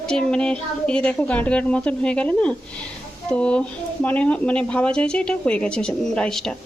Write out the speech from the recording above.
মানে এই যে দেখো গাঁট গাঁট মতন হয়ে গেলে না, তো মনে হয় মানে ভাবা যায় যে এটা হয়ে গেছে রাইসটা।